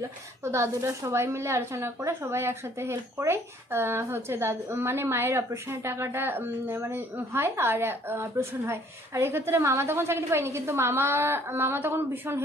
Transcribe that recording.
তো দাদুরা সবাই মিলে আলোচনা করে সবাই একসাথে হেল্প করেই হচ্ছে দাদু মানে মায়ের অপারেশনের টাকাটা মানে হয় আর অপারেশন হয়। আর এক্ষেত্রে মামা তখন চাকরি পায়নি, কিন্তু মামা তখন ভীষণ।